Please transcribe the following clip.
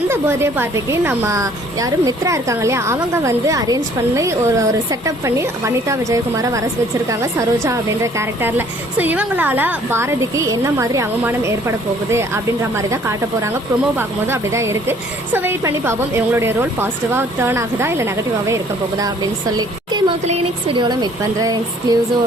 இந்த பர்த்டே பார்ட்டிக்கு நம்ம யாரும் மித்ரா இருக்காங்க இல்லையா, அவங்க வந்து அரேஞ்ச் பண்ணி ஒரு ஒரு செட்டப் பண்ணி வனிதா விஜயகுமாரை வர வச்சிருக்காங்க சரோஜா அப்படின்ற கேரக்டர்ல. ஸோ இவங்களால பாரதிக்கு என்ன மாதிரி அவமானம் ஏற்பட போகுது அப்படின்ற மாதிரி தான் காட்ட போறாங்க. ப்ரோமோ பார்க்கும்போது அப்படிதான் இருக்கு. ஸோ வெயிட் பண்ணி பார்ப்போம், இவங்களுடைய ரோல் பாசிட்டிவா டேர்ன் ஆகுதா இல்லை நெகட்டிவாவே இருக்க போகுதா அப்படின்னு சொல்லி. ஓகே மக்களே, நெக்ஸ்ட் வீடியோவில் மீட் பண்றேன். எக்ஸ்க்ளூசிவ்.